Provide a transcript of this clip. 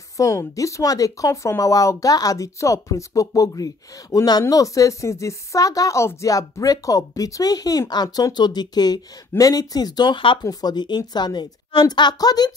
Phone. This one dey come from our oga at the top, Prince Kpokpogri. Una know say since the saga of their breakup between him and Tonto Dikeh, many things don happen for the internet. And according